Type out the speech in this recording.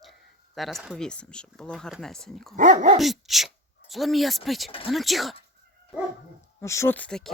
Зараз повісимо, щоб було гарнесенько. Соломія спить! А ну тихо! Ну що це таке?